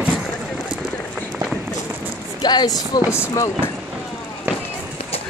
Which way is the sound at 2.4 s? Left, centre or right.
Left.